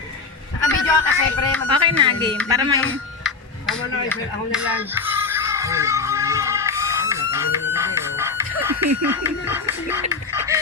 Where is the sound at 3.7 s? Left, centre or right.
Left.